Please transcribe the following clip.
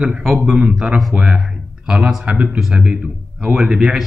الحب من طرف واحد، خلاص حبيبته سابته، هو اللي بيعشق.